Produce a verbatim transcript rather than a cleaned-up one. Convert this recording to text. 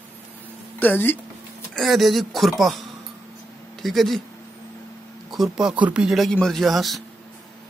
ते जी एह् दे जी खुरपा, ठीक है जी, खुरपा खुरपी जेह्ड़ा की मर्जी आखस।